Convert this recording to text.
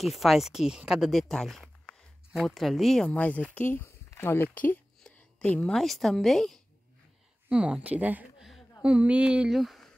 Que faz que cada detalhe. Outra ali, ó, mais aqui. Olha aqui. Tem mais também. Um monte, né? Um milho.